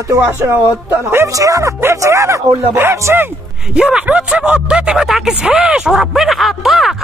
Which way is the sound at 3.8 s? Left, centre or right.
Centre.